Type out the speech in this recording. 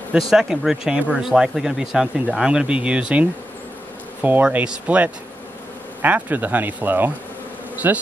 This second brood chamber is likely going to be something that I'm going to be using for a split after the Honeyflow. So this